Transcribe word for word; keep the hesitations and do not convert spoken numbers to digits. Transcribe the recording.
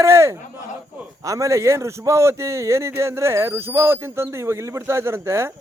ಆಮೇಲೆ ಏನ್ ವೃಷಭಾವತಿ ಏನಿದೆ ಅಂದ್ರೆ, ವೃಷಭಾವತಿ ಅಂತಂದು ಇವಾಗ ಇಲ್ಲಿ ಬಿಡ್ತಾ ಇದ್ದಾರಂತೆ.